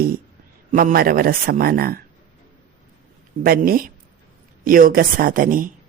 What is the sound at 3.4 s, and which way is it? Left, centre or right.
Speech, right.